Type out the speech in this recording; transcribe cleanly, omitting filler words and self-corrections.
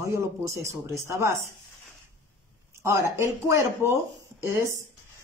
Yo lo puse sobre esta base. Ahora, el cuerpo es